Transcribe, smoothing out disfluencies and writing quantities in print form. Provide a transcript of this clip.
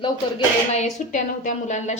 लवकर गेलो नाही, सुट्ट्या नव्हत्या मुलांना.